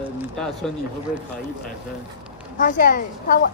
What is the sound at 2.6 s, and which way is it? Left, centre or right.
Speech, left.